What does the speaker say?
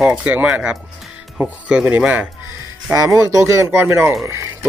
ห่อเครื่องมาครับ ห่อเครื่องตัวนี้มา มาเบิ่งตัวเครื่องกันก่อนพี่น้อง ต